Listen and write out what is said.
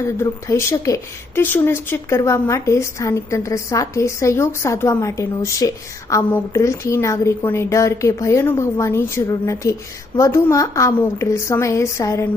મદદરૂપ થઈ શકે તે સુનિશ્ચિત કરવા માટે સ્થાનિક તંત્ર સાથે સહયોગ સાધવા માટેનો છે. આ મોક ડ્રીલથી નાગરિકોને ડર કે ભય અનુભવવાની જરૂર નથી. વધુમાં, આ મોક ડ્રીલ સમયે સાયરન.